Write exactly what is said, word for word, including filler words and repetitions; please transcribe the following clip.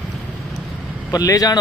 पर ले जाना।